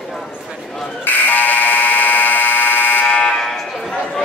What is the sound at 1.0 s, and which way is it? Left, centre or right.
Alarm, left.